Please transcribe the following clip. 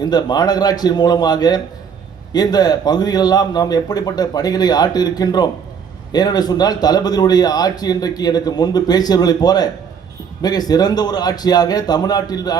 இந்த மாநகராட்சியின் மூலமாக இந்த பகுதிகளெல்லாம் நாம் எப்படிப்பட்ட பணிகளை ஆற்றியிருக்கின்றோம். ஏனென்று சொன்னால் தளபதியுடைய ஆட்சி இன்றைக்கு எனக்கு முன்பு பேசியவர்களைப் போல மிக சிறந்த ஒரு ஆட்சியாக தமிழ்நாட்டில்.